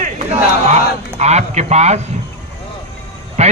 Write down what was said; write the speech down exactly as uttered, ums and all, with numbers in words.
आप, आपके पास।